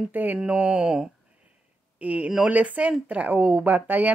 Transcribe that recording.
No les entra o batallan.